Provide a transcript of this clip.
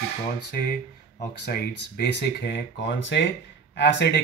कि कौन से ऑक्साइड्स बेसिक हैं, कौन से एसिडिक।